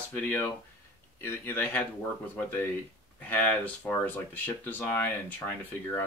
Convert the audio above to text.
Video, they had to work with what they had as far as like the ship design and trying to figure out.